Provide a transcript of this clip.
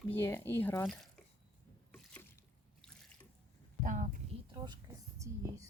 Б'є і град. Так, і трошки з цієї.